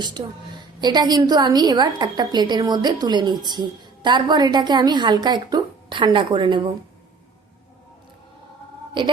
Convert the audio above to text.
এটা কিন্তু আমি এবার একটা প্লেটের মধ্যে তুলে নিচ্ছি। তারপর এটাকে আমি হালকা একটু ঠান্ডা করে নেব। এটা।